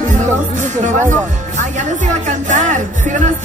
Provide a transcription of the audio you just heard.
Probando. Ah, ya les iba a cantar. Síganos.